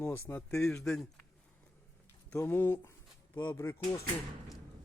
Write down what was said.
На тиждень. Тому по абрикосу.